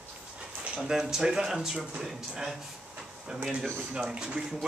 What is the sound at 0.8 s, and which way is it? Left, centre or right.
Speech, centre.